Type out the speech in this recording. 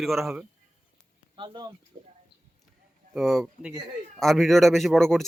করা হবে। তো আর ভিডিওটা বেশি বড় করছি।